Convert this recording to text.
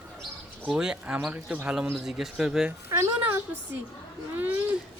কই আমাকে একটু ভালো মন্দ জিজ্ঞেস করবে। আমিও নামাজ পড়ছি।